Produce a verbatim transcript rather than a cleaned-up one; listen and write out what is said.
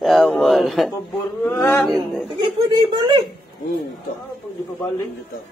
Tawa na. Pabor. Sige, pwede ibalik. Hmm, ito. Ah, pwede pabalik. Ito.